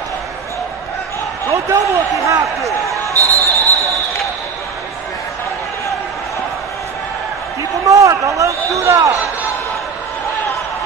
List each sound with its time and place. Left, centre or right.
1.7 s speech: right
2.9 s basketball bounce: right
7.9 s a sound: right